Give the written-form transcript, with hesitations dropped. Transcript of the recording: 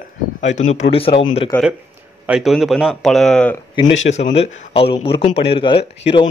அது வந்து ப்ரொடியூசராகவும் இருந்திருக்காரு. அது வந்து பார்த்தீங்கன்னா பல இண்டஸ்ட்ரீஸை வந்து அவர் ஒர்க்கும் பண்ணியிருக்காரு, ஹீரோவும்.